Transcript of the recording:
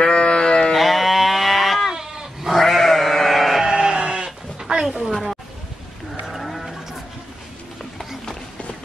Paling pengarah.